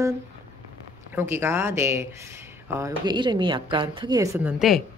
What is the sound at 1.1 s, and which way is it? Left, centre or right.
Speech, centre.